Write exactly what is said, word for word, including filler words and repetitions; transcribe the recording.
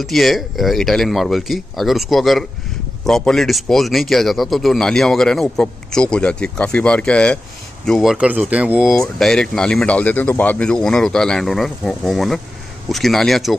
है Italian marble की, अगर उसको अगर प्रॉपरली डिस्पोज नहीं किया जाता तो जो नालियाँ वगैरह है ना वो चोक हो जाती है। काफ़ी बार क्या है, जो वर्कर्स होते हैं वो डायरेक्ट नाली में डाल देते हैं, तो बाद में जो ओनर होता है, land owner, home owner, उसकी नालियाँ चोक।